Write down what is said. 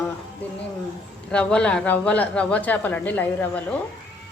దీన్ని రవ్వ చేపలండి, లైవ్ రవ్వలు.